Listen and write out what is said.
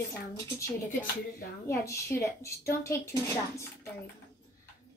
Down. You could shoot it down. You could shoot it down. Yeah, just shoot it. Just don't take two shots. There you go.